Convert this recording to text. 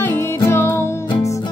Don't.